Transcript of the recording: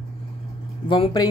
Vamos prender.